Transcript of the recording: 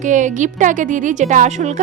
গিফটটা আগে দিয়ে দিই, যেটা আসল।